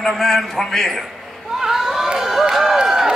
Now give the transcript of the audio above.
A man from here.